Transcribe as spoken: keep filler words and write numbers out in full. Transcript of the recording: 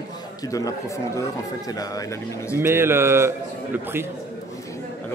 Qui donne la profondeur en fait et la, et la luminosité. Mais le, le prix?